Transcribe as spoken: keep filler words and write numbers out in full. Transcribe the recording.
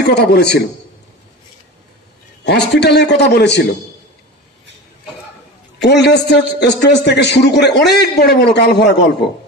কথা বলেছিল, হসপিটালের কথা বলেছিল, কোল্ড স্টোরেজ থেকে শুরু করে অনেক বড় বড় গাল ভরা গল্প।